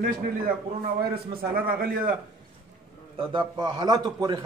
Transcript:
انټرنیشنلی دا corona virus مسله راغلې ده، دا په حالاتو پورې.